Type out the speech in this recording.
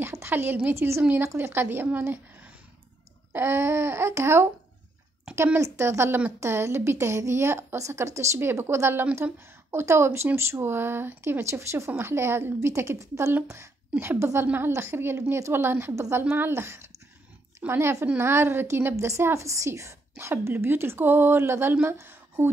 حتى حل يا البنات، يلزمني نقضي القضية معناها. اكهو كملت ظلمت البيته هذيا وسكرت الشبابك وظلمتهم، وتوا باش نمشوا. كيما تشوفوا، شوفوا محلاها البيته كي تتظلم. نحب الظلمة على الآخر يا البنات، والله نحب الظلمة على الآخر. معناها في النهار كي نبدا ساعة في الصيف نحب البيوت الكل ظلمه.